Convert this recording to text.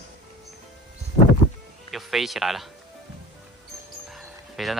又飞起来了，飞到。